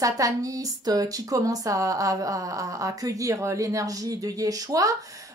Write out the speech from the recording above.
Satanistes qui commencent à accueillir l'énergie de Yeshua.